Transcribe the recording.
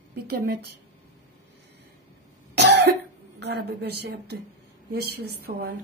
Bir demet karabiber şey yaptı. Yeşil soğan.